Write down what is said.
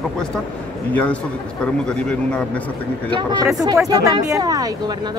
Propuesta y ya eso esperemos derive en una mesa técnica ya para presupuesto también. Hay, gobernador?